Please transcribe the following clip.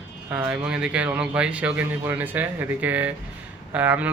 এবং এদিকে রনক ভাই সেও গেঞ্জি পরে নিছে। এদিকে আমিনুল।